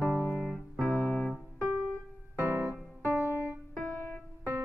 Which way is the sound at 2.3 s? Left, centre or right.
Right.